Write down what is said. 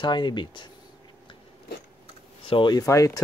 Tiny bit. So if I